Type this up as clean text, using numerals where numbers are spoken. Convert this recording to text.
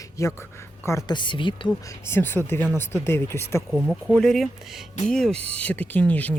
Як карта світу, 799 ось в такому кольорі. І ось ще такі ніжні.